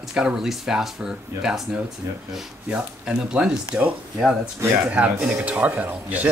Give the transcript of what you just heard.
It's got to release fast for fast notes. And the blend is dope. Yeah, that's great to have in a guitar pedal.